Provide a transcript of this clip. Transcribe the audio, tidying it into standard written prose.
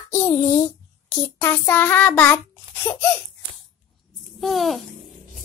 Ini kita sahabat.